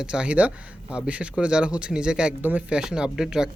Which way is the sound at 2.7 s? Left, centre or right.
Centre.